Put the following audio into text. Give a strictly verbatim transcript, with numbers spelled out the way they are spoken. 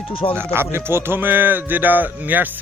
একটু সহযোগিতা আপনি প্রথমে যেটা নিয়ে আসছেন।